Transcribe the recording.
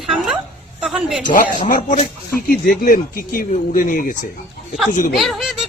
থামলো তখন বের ঝড় থামার পরে কি কি দেখলেন, কি কি উড়ে নিয়ে গেছে একটু যদি বলেন। বের হয়ে।